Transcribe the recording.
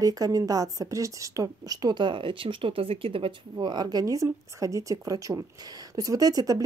Рекомендация. Прежде чем что-то закидывать в организм, сходите к врачу. То есть вот эти таблетки.